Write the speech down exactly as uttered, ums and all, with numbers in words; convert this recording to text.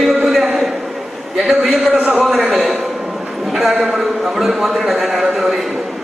വെക്കൂല. എന്റെ പ്രിയപ്പെട്ട സഹോദരങ്ങളെ, ഞങ്ങളുടെ നമ്മുടെ നമ്മുടെ ഒരു മോന്തിയുടെ ഞാൻ നേരത്തെ പറയുന്നു.